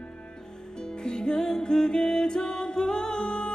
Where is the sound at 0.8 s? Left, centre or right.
Left.